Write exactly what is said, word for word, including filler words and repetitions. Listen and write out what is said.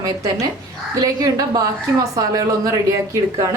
സമയത്ത് തന്നെ ഇതിലേക്ക് വേണ്ട ബാക്കി മസാലകളൊന്ന് റെഡിയാക്കി എടുക്കുകയാണ്.